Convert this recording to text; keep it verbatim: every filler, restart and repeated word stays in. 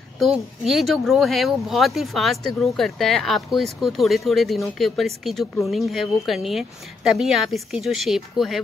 तो ये जो ग्रो है वो बहुत ही फास्ट ग्रो करता है। आपको इसको थोड़े थोड़े दिनों के ऊपर इसकी जो प्रूनिंग है वो करनी है, तभी आप इसकी जो शेप को है।